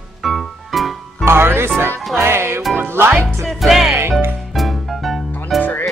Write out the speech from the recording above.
Artists at Play would like to thank.